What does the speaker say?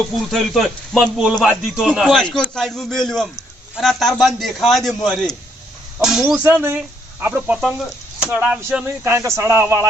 પૂરું થયું તો મન બોલવા જ દીધો નહીં. કોસ્કો સાઈડમાં મેલ્યું આમ, અને આ તાર બાન દેખાવા દે મોરે. હું છે ને, આપણે પતંગ સડાવશે નહીં, કારણ કે સડાવવાળા.